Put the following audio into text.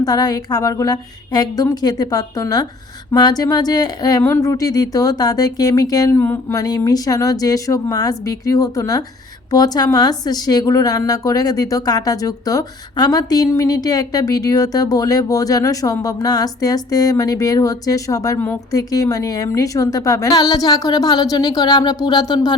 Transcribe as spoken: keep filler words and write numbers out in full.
তারা এই খাবারগুলো একদম খেতে পারতো না। মাঝে মাঝে এমন রুটি দিত, তাদের কেমিক্যাল মানে মিশানো যেসব মাছ বিক্রি হতো না, পচা মাছ, সেগুলো রান্না করে দিত কাঁটাযুক্ত। আমার তিন মিনিটে একটা ভিডিওতে বলে বোঝানো সম্ভব না, আস্তে আস্তে মানে বের হচ্ছে সবার মুখ থেকেই, মানে এমনি শুনতে পাবেন। আল্লাহ যা করে ভালোর জন্যই করে। আমরা পুরাতন।